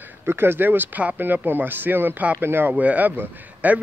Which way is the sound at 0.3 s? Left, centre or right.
Right.